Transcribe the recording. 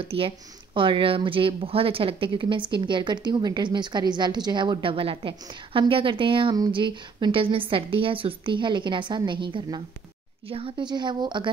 होती है और मुझे बहुत अच्छा लगता है क्योंकि मैं स्किन केयर करती हूँ। विंटर्स में उसका रिज़ल्ट जो है वो डबल आता है। हम क्या करते हैं, हम जी विंटर्स में सर्दी है, सुस्ती है, लेकिन ऐसा नहीं करना। यहाँ पे जो है वो अगर।